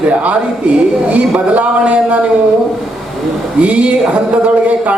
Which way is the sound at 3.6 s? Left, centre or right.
Right.